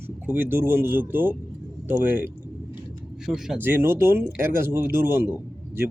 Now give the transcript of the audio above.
খুবই দুর্গন্ধযুক্ত, তবে সুস্বাদু। যে নতুন এর কাছে খুবই দুর্গন্ধ, যে।